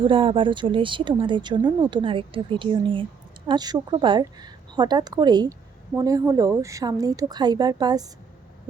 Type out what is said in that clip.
বন্ধুরা, আবারও চলে এসেছি তোমাদের জন্য নতুন আরেকটা ভিডিও নিয়ে। আজ শুক্রবার, হঠাৎ করেই মনে হলো সামনেই তো খাইবার পাস।